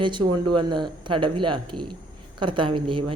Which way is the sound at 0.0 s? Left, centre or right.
Centre.